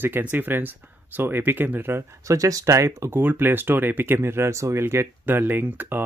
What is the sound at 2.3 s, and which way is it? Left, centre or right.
Speech, right.